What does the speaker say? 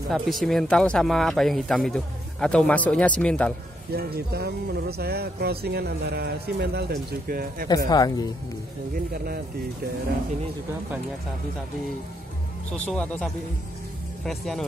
Sapi simental sama apa yang hitam itu? Atau masuknya simental? Yang hitam menurut saya crossingan antara simental dan juga FH. FH nggih. Mungkin karena di daerah sini juga banyak sapi-sapi susu atau sapi Friesian.